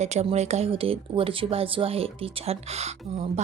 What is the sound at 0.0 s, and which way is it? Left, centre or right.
Speech, right.